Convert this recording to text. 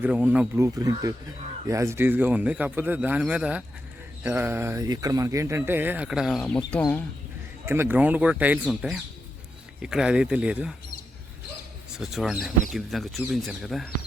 దగ్గర ఉన్న blue print as it ఈజ్గా ఉంది. కాకపోతే దాని మీద ఇక్కడ మనకేంటంటే అక్కడ మొత్తం కింద గ్రౌండ్ కూడా టైల్స్ ఉంటాయి, ఇక్కడ అదైతే లేదు. సో చూడండి, మీకు ఇది నాకు చూపించాను కదా.